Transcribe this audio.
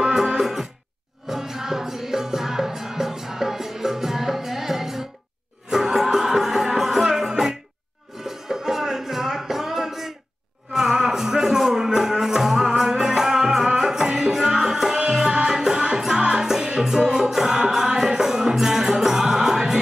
अनाथां दी पुकार सुनन वालेआ।